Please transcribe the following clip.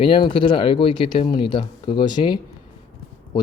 왜냐하면 그들은 알고 있기 때문이다. 그것이.